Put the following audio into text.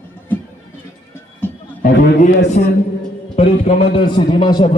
এগিয়ে আসছেন parade commander Shri Dimasa.